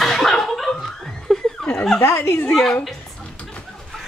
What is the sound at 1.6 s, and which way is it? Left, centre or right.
Speech, centre.